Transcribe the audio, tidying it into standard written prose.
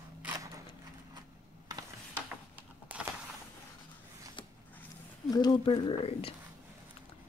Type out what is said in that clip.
Little bird.